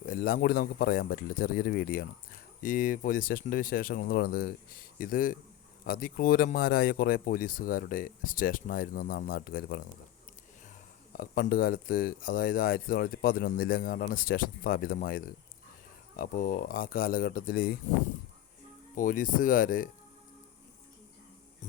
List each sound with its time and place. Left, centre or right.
0.0 s speech: left
11.2 s speech: left
18.9 s speech: left